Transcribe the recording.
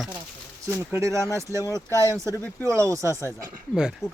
चुनखडी रान असल्यामुळे कायमस्वरूपी पिवळा ऊस असायचा.